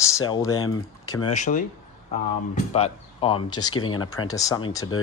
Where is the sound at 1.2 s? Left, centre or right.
Left.